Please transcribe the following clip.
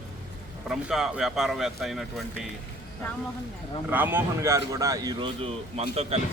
ప్రముఖ వ్యాపారవేత్త అయినటువంటి రామ్మోహన్ గారు కూడా ఈరోజు మనతో కలిసి.